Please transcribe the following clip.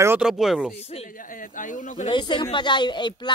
Hay otro pueblo. Sí, hay uno que le dicen para allá el.